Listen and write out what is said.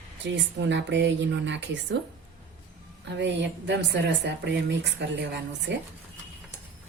3 spoon આપણે ઈનો નાખીશું. હવે એકદમ સરસ આપણે મિક્સ કરી લેવાનું છે.